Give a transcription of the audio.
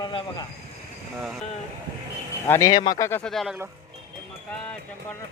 बघा. हा. आणि हे मका कसं द्यायला लागलो? हे मका 100.